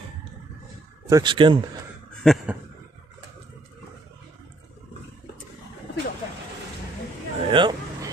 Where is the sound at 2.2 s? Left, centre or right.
Centre.